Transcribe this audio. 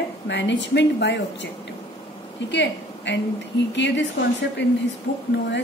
Management by objective. ठीक है, and he gave this concept in his book known as